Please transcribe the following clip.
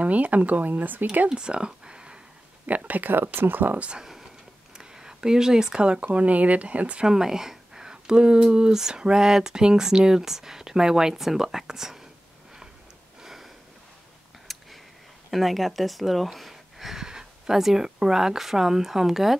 I'm going this weekend, so I gotta pick out some clothes. But usually it's color coordinated. It's from my blues, reds, pinks, nudes to my whites and blacks. And I got this little fuzzy rug from HomeGoods.